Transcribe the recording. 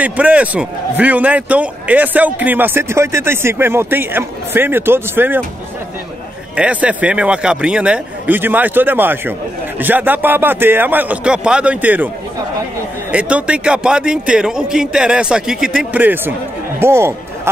Tem preço? Viu, né? Então, esse é o clima, 185, meu irmão. Tem fêmea, todos fêmea? Essa é fêmea, é uma cabrinha, né? E os demais todos é macho. Já dá pra abater, é capado ou inteiro? Então tem capado inteiro. O que interessa aqui é que tem preço. Bom.